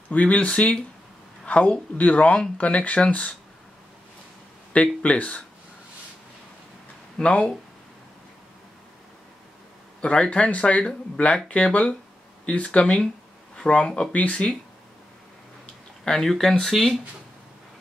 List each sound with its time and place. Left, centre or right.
0.1 s speech: left
5.0 s speech: left
7.2 s speech: left
10.3 s speech: left
10.8 s speech: centre
16.0 s speech: centre